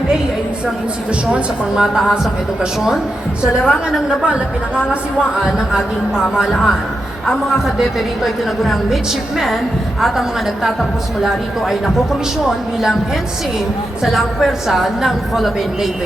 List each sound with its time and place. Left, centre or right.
1.3 s a woman's voice: centre
14.0 s a woman's voice: centre